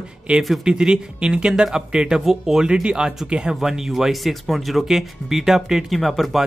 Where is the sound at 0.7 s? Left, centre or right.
Centre.